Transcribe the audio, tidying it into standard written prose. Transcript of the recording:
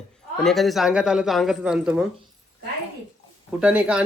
पण एखाद्या अंगात आलं तर अंगातच आणतो मग. काय? फुटाणे का?